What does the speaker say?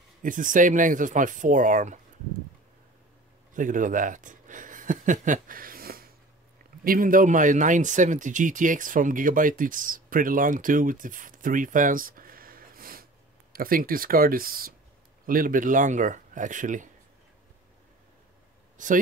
It's the same length as my forearm. Take a look at that. Even though my 970 GTX from Gigabyte is pretty long too with the three fans, I think this card is a little bit longer actually. So.